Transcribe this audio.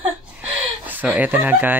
So, eto na guys.